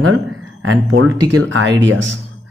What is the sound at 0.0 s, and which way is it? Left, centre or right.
Speech, right.